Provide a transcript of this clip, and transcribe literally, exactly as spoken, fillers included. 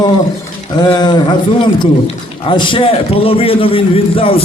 Е, гатунку, а ще половину він віддав.